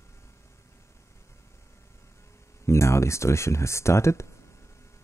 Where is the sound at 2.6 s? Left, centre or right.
Left.